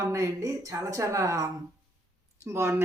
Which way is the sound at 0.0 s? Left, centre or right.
Right.